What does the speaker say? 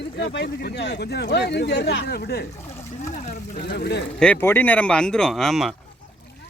ஏய் பொடி நிரம்ப வந்துடும். ஆமாம்.